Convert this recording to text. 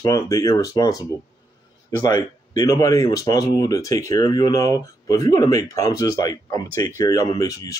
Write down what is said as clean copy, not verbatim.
They irresponsible. It's like they nobody ain't responsible to take care of you and all. But if you're gonna make promises like I'm gonna take care of you, I'm gonna make sure you.